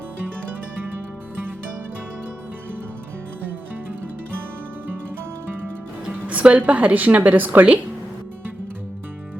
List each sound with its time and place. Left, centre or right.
6.2 s music: right
6.7 s a woman's voice: right